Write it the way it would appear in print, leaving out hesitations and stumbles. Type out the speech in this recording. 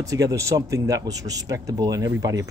Together something that was respectable and everybody.